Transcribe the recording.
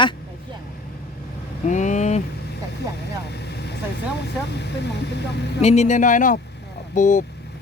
ใส่เคียง ใส่เคียงเนี่ยใส่เสริมเป็นหมองเป็นยอม นิดๆหน่อยๆเนาะปู